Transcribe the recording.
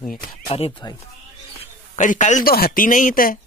अरे भाई कल तो हती नहीं थे।